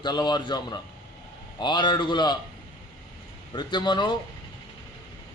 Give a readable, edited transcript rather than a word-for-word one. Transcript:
తెల్లవారుజామున 6 అడుగుల ప్రతిమను.